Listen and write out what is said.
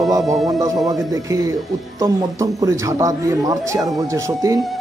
বাবা ভগবান দাস বাবাকে দেখে উত্তম মধ্যম করে ঝাঁটা দিয়ে মারছে আর বলছে, সতীন,